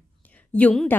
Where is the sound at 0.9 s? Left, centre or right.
Left.